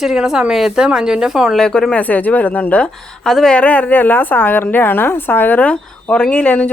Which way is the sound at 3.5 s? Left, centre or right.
Left.